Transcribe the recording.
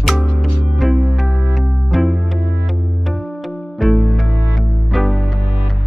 (no speech)